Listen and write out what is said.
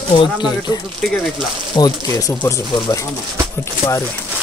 Okay. 250க்கே விற்கலாம். Okay, super super பாய். Okay, பாருங்க.